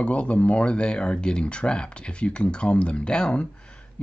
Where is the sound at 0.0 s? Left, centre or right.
Left.